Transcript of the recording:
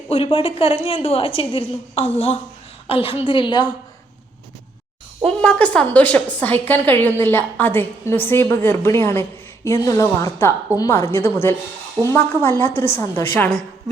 ഒരുപാട് കരഞ്ഞ് ഞാൻ ദുആ ചെയ്തിരുന്നു. അല്ലാ, അൽഹംദുലില്ലാ. ഉമ്മാക്ക് സന്തോഷം സഹിക്കാൻ കഴിയുന്നില്ല. അതെ, നുസൈബ ഗർഭിണിയാണ് എന്നുള്ള വാർത്ത ഉമ്മ അറിഞ്ഞത് മുതൽ ഉമ്മാക്ക് വല്ലാത്തൊരു സന്തോഷമാണ്.